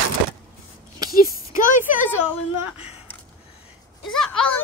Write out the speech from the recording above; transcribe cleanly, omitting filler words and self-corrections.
Can we fit us all in that? Is that all?